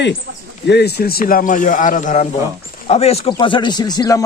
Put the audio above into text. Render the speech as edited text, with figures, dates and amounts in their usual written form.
यही सिलसिलामा यो आरा धरान भयो। अब यसको पछाडि सिलसिलामा।